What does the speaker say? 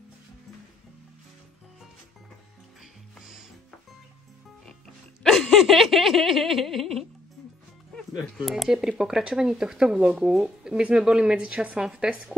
Ďakujem. Pri pokračovaní tohto vlogu my sme boli medzičasom v Tesku.